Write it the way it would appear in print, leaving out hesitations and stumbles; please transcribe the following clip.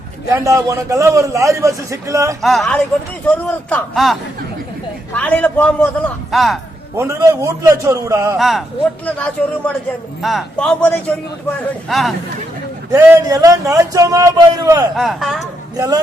ஏண்டா உனக்கெல்லாம் ஒரு லாரி பஸ் சிக்கல? நாளைக்கு கொண்டு போய் சொருவுறதான். காலையில போகும்போதெல்லாம். ஒன்று போய் வீட்டுல வச்சு விடா. வீட்டுல நான் சொருக மாட்டேன் சாமி. போகும்போதே சொருகி விட்டு போயிடுவேன். டேய், நீ எல்லாம் நாச்சமா போயிருவ. நீ எல்லாம்.